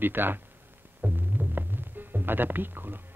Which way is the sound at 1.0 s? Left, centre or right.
Right.